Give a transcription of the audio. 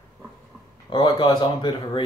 Alright guys, I'm a bit of a